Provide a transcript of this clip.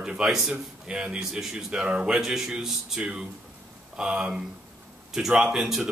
Divisive and these issues that are wedge issues to drop into the